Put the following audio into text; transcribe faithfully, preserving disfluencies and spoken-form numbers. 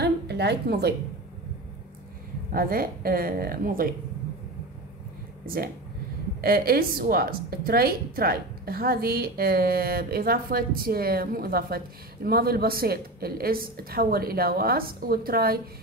Light مضيء، هذا آه، مضيء. زين، is، was، try، tried، هذه آه، بإضافة، آه، مو إضافة، الماضي البسيط، ال is تحول إلى was و try.